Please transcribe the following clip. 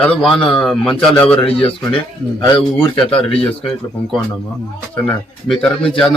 వాన మంచాలు ఎవరు రెడీ చేసుకుని ఊరికి అట్లా రెడీ చేసుకుని ఇట్లా పొంగుకున్నాము. సరే, మీ తరపు నుంచి.